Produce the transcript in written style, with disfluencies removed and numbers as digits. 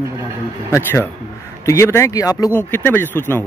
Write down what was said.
अच्छा, तो ये बताएं कि आप लोगों को कितने बजे सूचना हुआ?